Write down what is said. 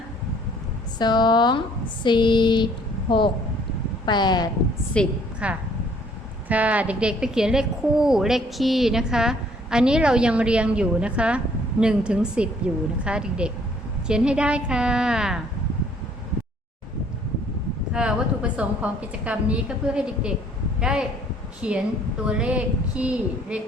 2 4 6 8 10 ค่ะ ค่ะ เด็กๆไปเขียนเลขคู่เลขคี่นะคะ อันนี้เรายังเรียงอยู่นะคะ1ถึง10 อยู่นะคะ เด็กๆ เขียนให้ได้ค่ะ ค่ะ วัตถุประสงค์ของกิจกรรมนี้ก็เพื่อให้เด็กๆ ได้เขียนตัวเลขคี่เลข